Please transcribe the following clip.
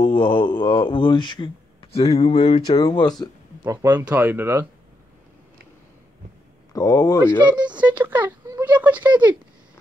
Allah Allah. Ulan şükür zehri mehri çağırmazsın. Bak benim tayini lan. Daha var ya. Hoş geldiniz çocuklar. Bucak hoş geldin.